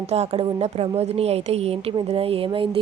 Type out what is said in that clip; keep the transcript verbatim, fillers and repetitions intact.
అక్కడ ఉన్న ప్రమోదిని అయితే ఏంటి మిథున ఏమైంది?